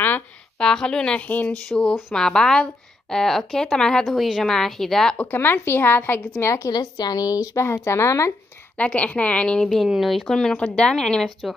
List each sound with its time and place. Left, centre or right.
0.6 s a woman's voice: centre
4.0 s speech: centre
5.1 s a woman's voice: left
6.4 s a woman's voice: left
7.5 s speech: left
8.7 s a woman's voice: left
9.8 s speech: centre
10.2 s a woman's voice: centre